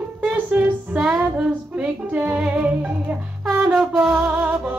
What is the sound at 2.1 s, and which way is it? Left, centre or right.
Music, right.